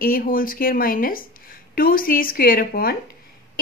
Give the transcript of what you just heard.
A whole square minus 2c square upon.